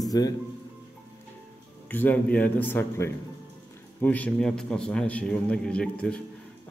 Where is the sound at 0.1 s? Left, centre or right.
Centre.